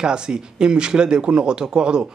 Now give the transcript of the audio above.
Kaasi in mushkilad ay ku noqoto kooxdu.